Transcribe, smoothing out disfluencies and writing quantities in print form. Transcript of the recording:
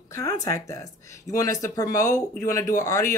Contact us. You want us to promote? You want to do an audio?